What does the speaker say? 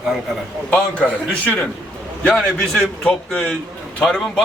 Ankara. Ankara. Düşünün. Yani bizim tarımın